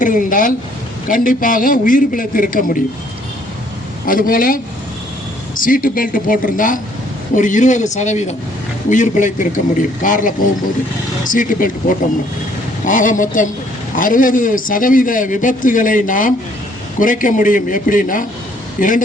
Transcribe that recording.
இருந்தால் கண்டிப்பாக உயிர் பிழைத்திருக்க முடியும். அதுபோல் சீட்டு பெல்ட் போட்டிருந்தா ஒரு 20% உயிர் பிழைத்திருக்க முடியும். காரில் போகும்போது சீட்டு பெல்ட் போட்டோம்னா. ஆக மொத்தம் 60% விபத்துகளை நாம் குறைக்க முடியும். எப்படின்னா, இரண்டு.